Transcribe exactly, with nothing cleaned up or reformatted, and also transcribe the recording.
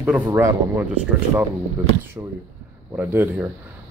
Bit of a rattle. I'm gonna just stretch it out a little bit to show you what I did here.